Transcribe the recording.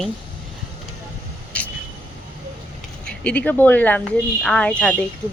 দিদিকে বললাম যে আয় ছাদে একটু।